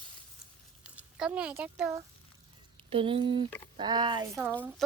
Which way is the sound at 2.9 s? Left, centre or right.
Centre.